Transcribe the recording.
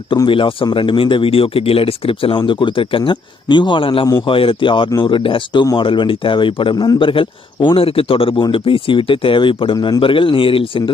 மற்றும் விலாசம் ரெண்டுமே இந்த வீடியோக்கு கீழே டிஸ்கிரிப்ஷனில் வந்து கொடுத்துருக்காங்க. நியூ ஹாலண்டில் 3600-2 மாடல் வண்டி தேவைப்படும் நண்பர்கள் ஓனருக்கு தொடர்பு கொண்டு பேசிவிட்டு தேவைப்படும் நண்பர்கள் நேரில் சென்று.